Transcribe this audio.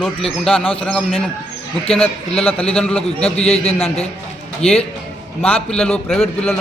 లోటు లేకుండా అనవసరంగా నేను ముఖ్యంగా పిల్లల తల్లిదండ్రులకు విజ్ఞప్తి చేసేది ఏంటంటే, మా పిల్లలు ప్రైవేట్ పిల్లలు.